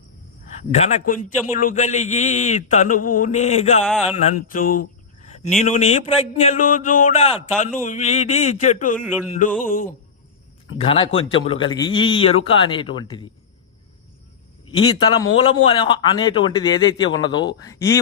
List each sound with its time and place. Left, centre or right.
0.7 s a man's voice: left
10.8 s a man's voice: centre
14.8 s a man's voice: centre